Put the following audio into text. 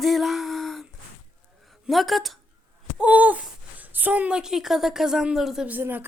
Hadi lan. Nakata. Of. Son dakikada kazandırdı bizi Nakata.